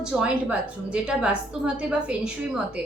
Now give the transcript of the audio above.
Joint bathroom, যেটা বাস্তু মতে বা ফেংশুই মতে।